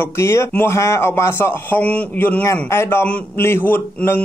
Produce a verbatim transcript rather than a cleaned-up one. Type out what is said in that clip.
គាមហាឧបាសកហុងយុនងាន់ ឯកឧត្តមលីហួត និង